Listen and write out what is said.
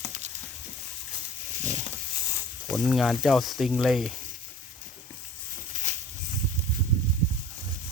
นี่ ผลงานเจ้าสติงเลย์